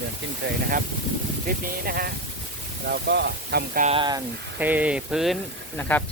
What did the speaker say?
ดิมเช่นเคยนะครับ คลิปนี้นะฮะ เราก็ทำการเทพื้นนะครับ